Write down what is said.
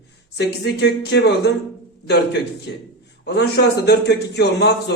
8'i kök 2'ye böldüm. 4 kök 2. O zaman şurası 4 kök 2 olmak zorunda.